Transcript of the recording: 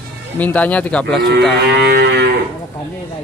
Mintanya 13 juta.